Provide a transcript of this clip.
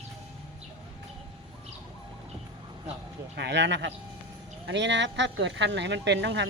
โอเคหายแล้วนะครับ อันนี้นะครับ ถ้าเกิดคันไหนมันเป็นต้องทำ